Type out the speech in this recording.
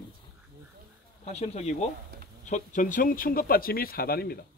파심석이고 전층 층급 받침이 4단입니다.